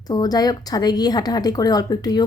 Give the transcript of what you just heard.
তো যাই হোক, ছাদে গিয়ে হাঁটাহাঁটি করে অল্প একটু।